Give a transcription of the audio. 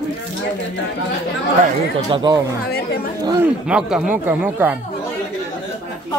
Qué rico está todo, man. A ver, ¿qué más? Mosca, mosca, mosca.